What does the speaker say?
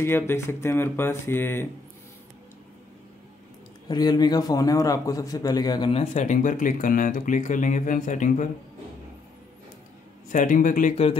ये आप देख सकते हैं मेरे पास ये Realme का फ़ोन है और आपको सबसे पहले क्या करना है, सेटिंग पर क्लिक करना है। तो क्लिक कर लेंगे फ्रेंड सेटिंग पर। सेटिंग पर क्लिक करते